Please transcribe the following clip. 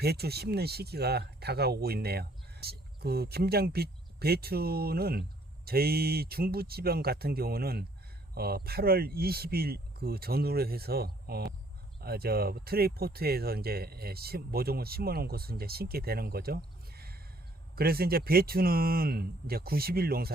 배추 심는 시기가 다가오고 있네요. 그 김장 배추는 저희 중부지방 같은 경우는 8월 20일 그 전후로 해서 트레이포트에서 이제 모종을 심어 놓은 것을 이제 심게 되는 거죠. 그래서 이제 배추는 이제 90일 농사.